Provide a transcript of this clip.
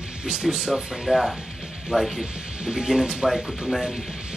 We're still suffering that, like the beginning to buy equipment.